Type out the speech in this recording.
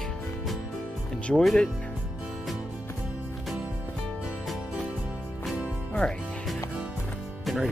Enjoyed it. All right. Getting ready.